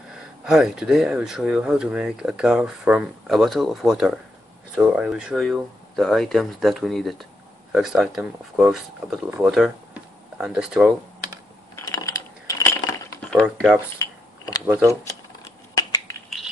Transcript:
Hi, today I will show you how to make a car from a bottle of water. So I will show you the items that we needed. First item, of course, a bottle of water and a straw, 4 cups of bottle.